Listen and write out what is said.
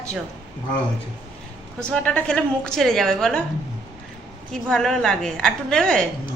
ভালো হয়েছে। খোসা বাটাটা খেলে মুখ ছেড়ে যাবে বলো, কি ভালো লাগে। আর একটু নেবে?